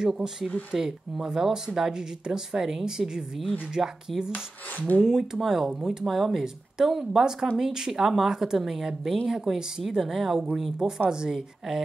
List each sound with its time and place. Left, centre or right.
0.0 s speech: centre
4.3 s speech: left
5.0 s speech: centre
6.0 s speech: centre